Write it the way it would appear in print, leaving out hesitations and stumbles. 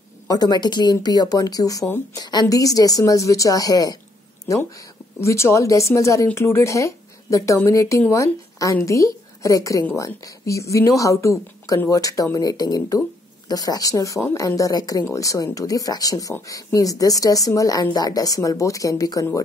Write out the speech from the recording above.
Automatically in P upon Q form. And these decimals which are here, no, which all decimals are included here? The terminating one and the recurring one. We know how to convert terminating into the fractional form and the recurring also into the fraction form. Means this decimal and that decimal both can be converted.